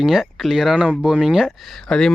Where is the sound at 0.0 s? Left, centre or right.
Centre.